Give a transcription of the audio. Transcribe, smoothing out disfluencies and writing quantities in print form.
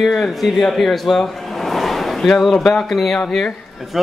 Here, the TV up here as well. We got a little balcony out here.